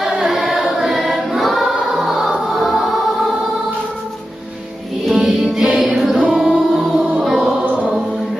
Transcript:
Іти в дуб.